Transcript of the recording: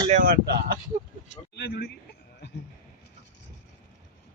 లేవంట.